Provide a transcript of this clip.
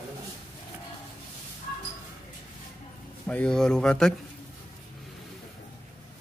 Máy Novatec.